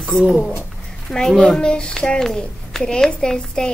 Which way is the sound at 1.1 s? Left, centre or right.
Centre.